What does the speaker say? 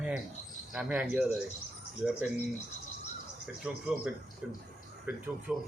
แห้งน้ำแห้งเยอะเลย เหลือเป็นช่วงๆเป็นช่วงๆ